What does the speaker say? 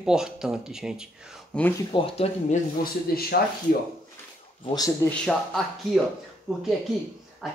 Importante, gente. Muito importante mesmo você deixar aqui, ó. Você deixar aqui, ó. Porque aqui